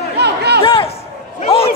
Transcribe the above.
Yes! Hold.